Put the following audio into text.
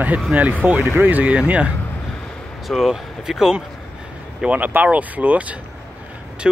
I hit nearly 40 degrees again here. So if you come, you want a barrel float,